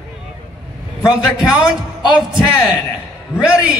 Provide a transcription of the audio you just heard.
From the count of 10. Ready?